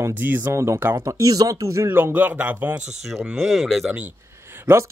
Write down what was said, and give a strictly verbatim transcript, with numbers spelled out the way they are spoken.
Dix ans, dans quarante ans. Ils ont toujours une longueur d'avance sur nous, les amis. Lorsqu'ils